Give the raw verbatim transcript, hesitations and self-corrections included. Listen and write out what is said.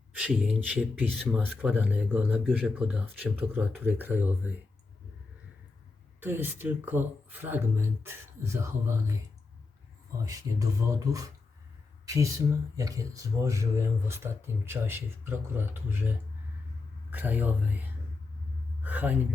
Przyjęcie pisma składanego na biurze podawczym Prokuratury Krajowej. To jest tylko fragment zachowanej właśnie dowodów, pism, jakie złożyłem w ostatnim czasie w Prokuraturze Krajowej. Hańba.